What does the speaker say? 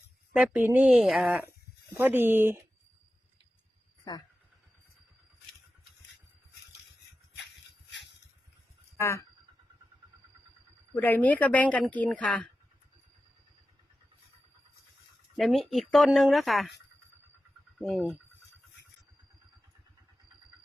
แต่ปีนี้พอดี ค่ะ ค่ะ ผู้ใดมีก็แบ่งกันกินค่ะ เดี๋ยวมีอีกต้นหนึ่งแล้วค่ะ นี่